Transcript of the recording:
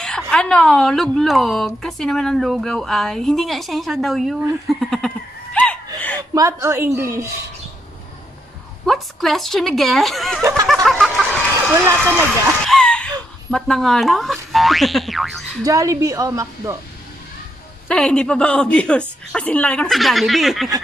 Ano, luglog. Kasi naman ang lugaw ay, hindi nga essential daw yun. Math o English? What's question again? Wala talaga. Math na nga lang. Jollibee o McDo? Te, hindi pa ba obvious? Kasi laki ko na sa Jollibee.